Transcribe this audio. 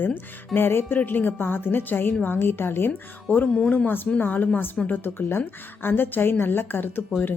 நிறைய பேர் வீட்டில் நீங்கள் பார்த்தீங்கன்னா செயின் வாங்கிட்டாலே ஒரு 3 மாதமும் 4 மாதமுன்றதுக்குள்ள அந்த செயின் நல்லா கருத்து போயிருங்க.